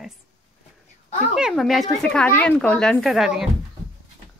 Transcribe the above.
ठीक है, मम्मी आजकल सिखा रही है इनको, लर्न करा रही है।